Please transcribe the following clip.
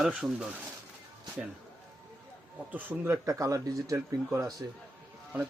আরো সুন্দর, কেন কত সুন্দর একটা colour, digital print করা আছে, অনেক।